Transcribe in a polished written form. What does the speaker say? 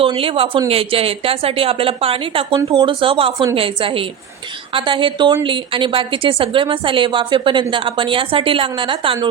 तोंडली वाफून घ्यायची आहे. त्यासाठी आपल्याला पाणी टाकून थोडंसं वाफून घ्यायचं आहे. आता हे तोंडली आणि बाकीचे सगळे मसाले वाफेपर्यंत आपण यासाठी लागणारा तांदूळ.